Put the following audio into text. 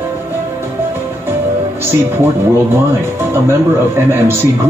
Seaport Worldwide, a member of MMC Group.